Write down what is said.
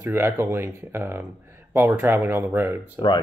Through Echolink while we're traveling on the road. So. Right.